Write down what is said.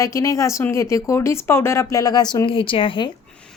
की नाही घासून घेते. कोरडीच पावडर आपल्याला घासून घ्यायची आहे.